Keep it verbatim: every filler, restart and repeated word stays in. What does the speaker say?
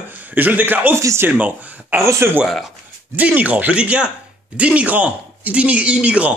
Et je le déclare officiellement, à recevoir dix migrants, je dis bien dix migrants, dix immigrants.